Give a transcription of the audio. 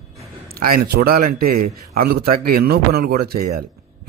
ఆయన చూడాలంటే అందుకు తగ్గ ఎన్నో పనులు కూడా చేయాలి.